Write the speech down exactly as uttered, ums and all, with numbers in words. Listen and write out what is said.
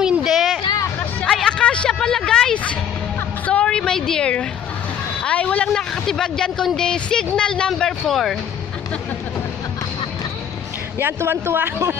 Hindi. Ay, Acacia pala, guys. Sorry, my dear. Ay, walang nakakatibag dyan kundi signal number four. Yan, tuwan-tuwa.